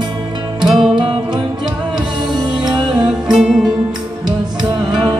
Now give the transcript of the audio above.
Kaulah pancaran yang aku rasa.